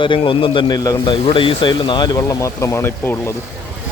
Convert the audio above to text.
കാര്യങ്ങളൊന്നും തന്നെ ഇല്ല. കണ്ട ഇവിടെ ഈ സൈഡിൽ 4 വള്ളം മാത്രമാണ് ഇപ്പോൾ ഉള്ളത്.